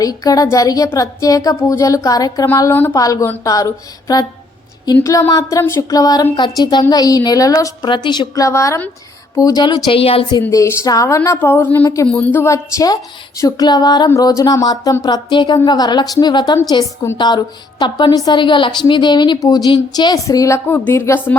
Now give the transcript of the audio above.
ఇక్కడ జరిగే ప్రత్యేక పూజలు కార్యక్రమాల్లోనూ పాల్గొంటారు. ఇంట్లో మాత్రం శుక్రవారం ఖచ్చితంగా ఈ నెలలో ప్రతి శుక్రవారం పూజలు చేయాల్సిందే. శ్రావణ పౌర్ణమికి ముందు వచ్చే శుక్రవారం రోజున మాత్రం ప్రత్యేకంగా వరలక్ష్మి వ్రతం చేసుకుంటారు. తప్పనిసరిగా లక్ష్మీదేవిని పూజించే స్త్రీలకు దీర్ఘ.